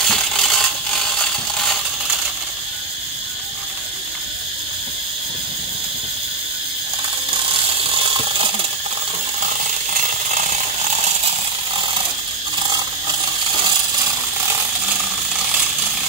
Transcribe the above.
(no speech)